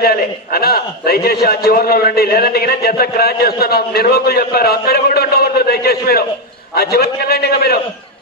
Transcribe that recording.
అన్నా దయచేసి ఆ చివరిలో ఉండండి, లేదంటే జత క్రాస్ చేస్తున్నాం. నిర్వాహకులు చెప్పారు, అక్కడ కూడా ఉండవద్దు. దయచేసి మీరు ఆ చివరికి వెళ్ళండి. మీరు.